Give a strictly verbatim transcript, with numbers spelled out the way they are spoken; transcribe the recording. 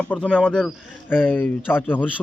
প্রথমে আমাদের এই, হরিশ।